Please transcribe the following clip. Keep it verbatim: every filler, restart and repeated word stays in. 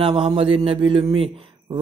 Muhammadin nabiyil ummi.